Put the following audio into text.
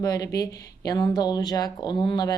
Böyle bir yanında olacak, onunla.